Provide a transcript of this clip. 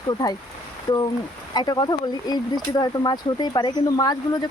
কোথায়? তো একটা কথা বলি, এই বৃষ্টিতে হয়তো মাছ হতেই পারে, কিন্তু মাছগুলো যে